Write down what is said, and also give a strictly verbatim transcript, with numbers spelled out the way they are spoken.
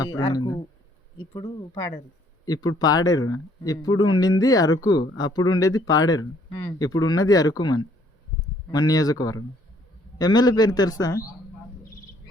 అరకు, ఇప్పుడు పాడేరు. ఇప్పుడు పాడేరు. ఇప్పుడు ఉండింది అరకు, అప్పుడు ఉండేది పాడేరు. ఉమ్. ఇప్పుడు ఉన్నది అరకు. మన మన నియోజకవర్గం ఎమ్మెల్యే పేరు తెలుసా?